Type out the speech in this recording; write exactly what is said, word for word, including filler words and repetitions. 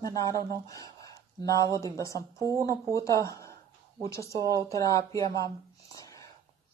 Naravno, navodim da sam puno puta učestvovala u terapijama.